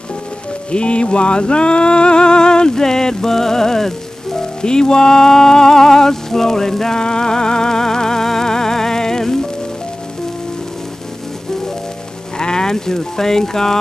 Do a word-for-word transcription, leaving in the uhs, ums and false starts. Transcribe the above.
He wasn't dead, but he was slowly dying. And to think of